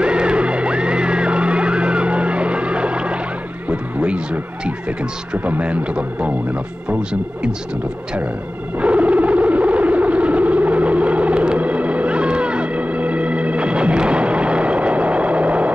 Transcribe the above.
With razor teeth, they can strip a man to the bone in a frozen instant of terror.